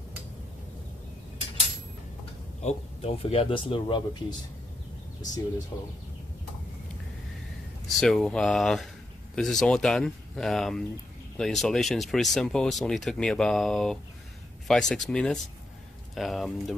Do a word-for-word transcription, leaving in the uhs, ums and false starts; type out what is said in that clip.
Oh, don't forget this little rubber piece to seal this hole. So uh, this is all done. Um, the installation is pretty simple. It's only took me about five six minutes. Um, the